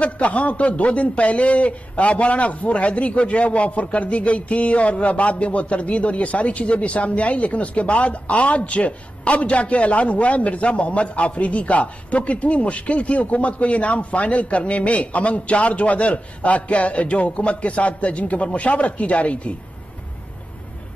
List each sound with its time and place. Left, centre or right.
0.0 s a man's voice: left